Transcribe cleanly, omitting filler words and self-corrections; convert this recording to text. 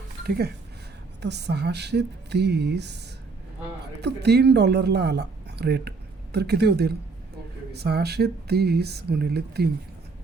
ठीक आहे. आता 630 फक्त 3 डॉलरला आला रेट, तर किती होतील? 630 गुणिले 3.